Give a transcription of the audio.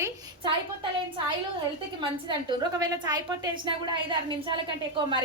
చాయ్ పొత్త లేని చాయ్లు హెల్త్కి మంచిది అంటారు. ఒకవేళ చాయ్ పొత్త వేసినా కూడా 5-6 నిమిషాల కంటే ఎక్కువ.